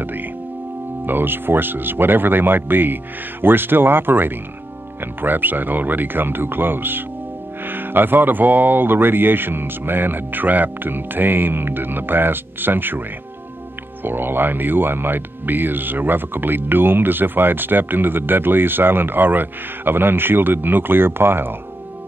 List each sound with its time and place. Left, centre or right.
0.0 s music: right
1.0 s speech: right
14.0 s speech: right